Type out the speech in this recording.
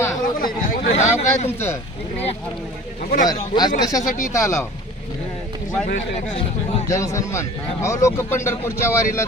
नाव काय तुमचं? बर, आज कशासाठी इथं आला हो? जनसन्मान. अहो, लोक पंढरपूरच्या वारीला.